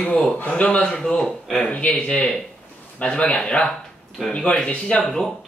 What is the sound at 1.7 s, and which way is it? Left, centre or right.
A man's voice, left.